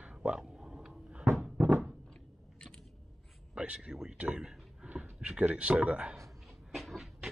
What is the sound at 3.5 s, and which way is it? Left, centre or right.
Speech, centre.